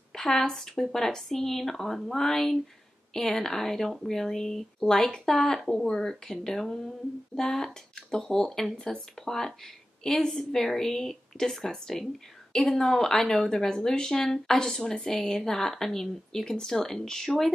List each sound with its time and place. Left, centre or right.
0.1 s a woman's voice: centre